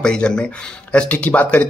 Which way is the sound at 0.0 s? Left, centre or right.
Centre.